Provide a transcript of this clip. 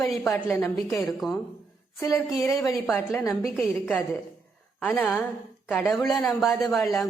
வழிபாட்டுல நம்பிக்கை இருக்கும், சிலருக்கு இறை வழிபாட்டுல நம்பிக்கை இருக்காது. ஆனா கடவுளை நம்பாதவாள்லாம்.